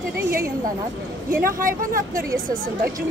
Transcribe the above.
Yayınlanan yeni hayvan hakları yasasında.